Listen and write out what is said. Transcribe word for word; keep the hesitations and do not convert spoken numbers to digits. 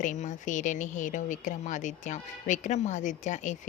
ప్రేమ serial hero Vikramaditya. Vikramaditya ఈ.